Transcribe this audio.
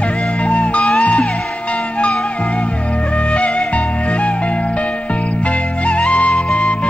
(no speech)